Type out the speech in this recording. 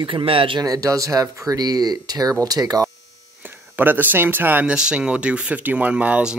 You can imagine it does have pretty terrible takeoff. But at the same time, this thing will do 51 miles an